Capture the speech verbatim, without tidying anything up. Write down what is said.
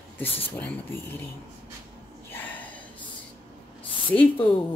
This is what I'm gonna be eating. Yes. Seafood.